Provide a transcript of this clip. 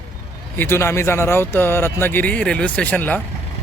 इथून आम्ही जाणार आहोत रत्नागिरी रेल्वे स्टेशनला.